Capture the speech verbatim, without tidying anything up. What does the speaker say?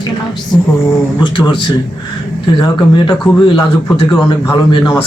জন্য আসছি। ও, বুঝতে পারছি। তো যাই হোক, মেয়েটা খুবই লাজুক প্রতীকের, অনেক ভালো মেয়ে, নামাজ।